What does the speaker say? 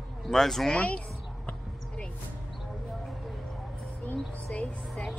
Mais uma. 6, 3, 5, 6, 7.